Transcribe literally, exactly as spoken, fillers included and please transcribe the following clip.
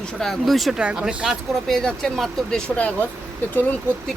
দুশো টাকা গজ। দুইশো টাকা গজ। আপনি কাজ করে পেয়ে যাচ্ছেন মাত্র দেড়শো টাকা গজ। তো চলুন প্রত্যেক।